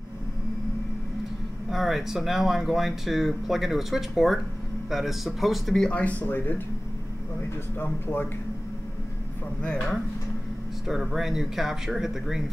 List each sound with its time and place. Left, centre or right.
1.7 s speech: centre
5.9 s speech: centre
7.8 s speech: left
9.6 s speech: centre
10.9 s speech: centre